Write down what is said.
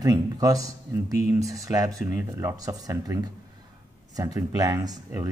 Because in beams, slabs, you need lots of centering planks,